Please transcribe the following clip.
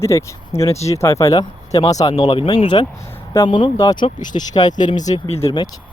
Direkt yönetici tayfayla temas halinde olabilmen güzel. Ben bunu daha çok işte şikayetlerimizi bildirmek,